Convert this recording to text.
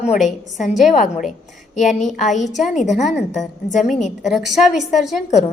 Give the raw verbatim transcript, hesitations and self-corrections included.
वाघमोडे, संजय वाघमोडे यांनी आईच्या निधनानंतर जमिनीत रक्षा विसर्जन करून.